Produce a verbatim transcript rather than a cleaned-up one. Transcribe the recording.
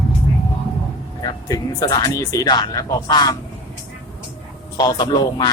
นะครับถึงสถานีศรีด่านแล้วพอข้าม คลองสำโรงมา